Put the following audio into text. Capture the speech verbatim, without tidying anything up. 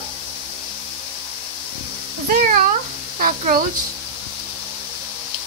There, oh, cockroach.